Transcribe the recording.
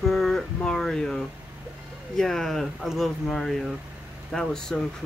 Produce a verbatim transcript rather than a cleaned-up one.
Super Mario. Yeah, I love Mario. That was so cool.